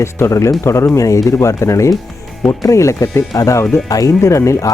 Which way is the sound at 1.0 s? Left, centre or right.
Left.